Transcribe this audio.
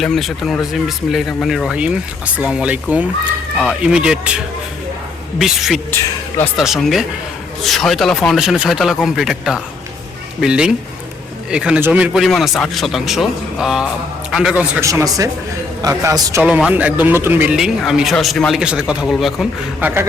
বিসমিল্লাহির রহমানির রহিম। আসসালামু আলাইকুম। ইমিডিয়েট 20 ফিট রাস্তার সঙ্গে ছয়তলা ফাউন্ডেশনে ছয়তলা কমপ্লিট একটা বিল্ডিং। এখানে জমির পরিমাণ আছে 8 শতাংশ, আন্ডার কনস্ট্রাকশন আছে, কাজ চলমান, একদম নতুন বিল্ডিং। আমি সরাসরি মালিকের সাথে কথা বলবো এখন। কাকা।